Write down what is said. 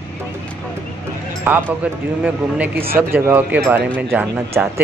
आप अगर दीव में घूमने की सब जगहों के बारे में जानना चाहते।